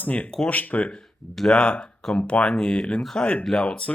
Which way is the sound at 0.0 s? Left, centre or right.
Left.